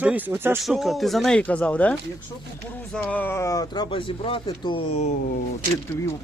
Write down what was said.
Дивись, оця штука, ти за неї казав, да? Якщо кукуруза треба зібрати, то тобі.